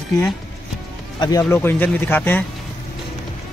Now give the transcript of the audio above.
है। अभी आप लोगों को इंजन भी दिखाते हैं।